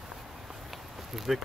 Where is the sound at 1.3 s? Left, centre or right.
Centre.